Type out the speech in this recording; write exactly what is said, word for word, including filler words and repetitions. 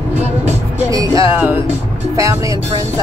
Uh, family and friends.